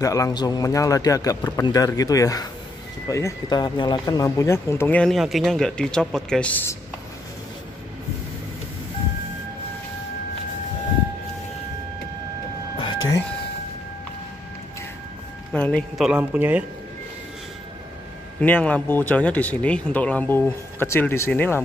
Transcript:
Nggak langsung menyala, dia agak berpendar gitu ya. Coba ya kita nyalakan lampunya. Untungnya ini akinya nggak dicopot guys. Oke. Nah ini untuk lampunya ya. Ini yang lampu jauhnya di sini, untuk lampu kecil di sini, lampu.